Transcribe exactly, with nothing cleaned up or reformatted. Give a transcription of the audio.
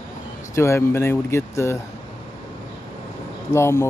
Still haven't been able to get the lawnmower.